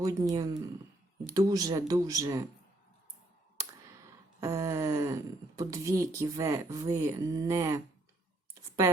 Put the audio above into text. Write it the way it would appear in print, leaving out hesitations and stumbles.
Сьогодні дуже-дуже по двійки ви не впевнені.